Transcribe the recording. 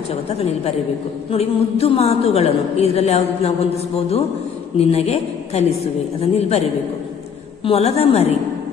ಅದನ್ನ ಇಲ್ಲಿ ಬರೀಬೇಕು. ನೋಡಿ, ಮುದ್ದು ಮಾತುಗಳನ್ನು ಇದರಲ್ಲಿ ಯಾವ್ದು ನಾವು ಹೊಂದಿಸ್ಬೋದು? ನಿನಗೆ ಕಲಿಸುವೆ, ಅದನ್ನು ಇಲ್ಲಿ ಬರೀಬೇಕು. ಮೊಲದ ಮರಿ.